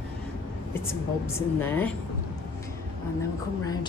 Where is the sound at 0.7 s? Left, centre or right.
Centre.